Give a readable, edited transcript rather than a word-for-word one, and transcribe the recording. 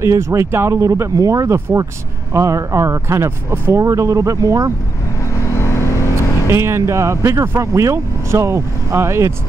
Is raked out a little bit more. The forks are kind of forward a little bit more, and bigger front wheel, so it's